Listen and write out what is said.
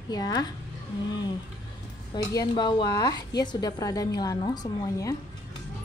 Ya. Bagian bawah dia sudah Prada Milano semuanya.